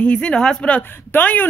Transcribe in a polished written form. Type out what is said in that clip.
He's in the hospital. Don't you